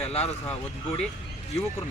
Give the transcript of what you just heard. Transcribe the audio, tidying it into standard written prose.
ಎಲ್ಲರೂ ಸಹ ಒಗ್ಗೂಡಿ ಯುವಕರು.